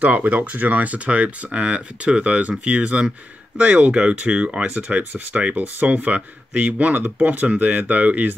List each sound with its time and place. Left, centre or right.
0.0 s speech: right
4.6 s speech: right